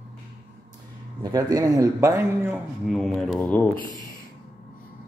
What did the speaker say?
Y acá tienes el baño número 2.